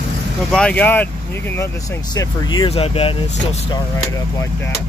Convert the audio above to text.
But by God, you can let this thing sit for years, I bet, and it'll still start right up like that.